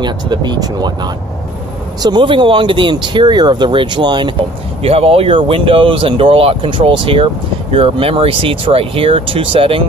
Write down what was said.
Out to the beach and whatnot. So moving along to the interior of the Ridgeline, you have all your windows and door lock controls here, your memory seats right here, two settings.